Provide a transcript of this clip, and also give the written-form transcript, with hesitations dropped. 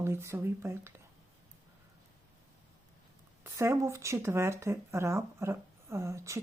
Лицьові петлі. Це був четвертий.